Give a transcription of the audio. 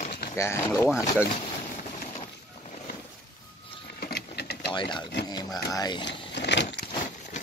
Ra ăn lúa hả cưng? Toi đời mấy em rồi.